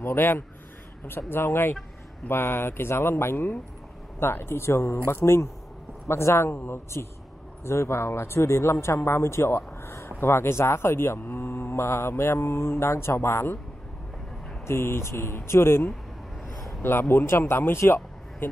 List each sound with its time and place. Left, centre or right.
0.0 s speech: left
14.7 s speech: left
17.1 s speech: left